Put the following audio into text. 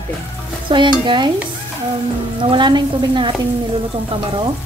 So ayan guys, nawala na yung tubig ng ating nilulutong kamaro.